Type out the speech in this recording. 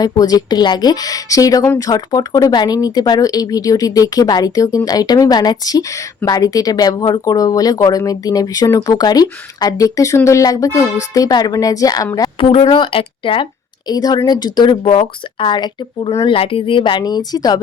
প্রজেক্টে লাগে, সেই রকম ঝটপট করে বানিয়ে নিতে পারো এই ভিডিওটি দেখে। বাড়িতেও কিন্তু এটা আমি বানাচ্ছি, বাড়িতে এটা ব্যবহার করবো বলে গরমের দিনে ভীষণ উপকারী আর দেখতে সুন্দর লাগবে, কেউ বুঝতেই পারবে না যে আমরা পুরনো একটা এই ধরনের জুতোর বক্স আর একটা পুরনো লাঠি দিয়ে বানিয়েছি। তবে।